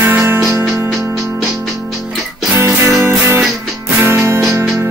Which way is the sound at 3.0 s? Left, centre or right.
Right.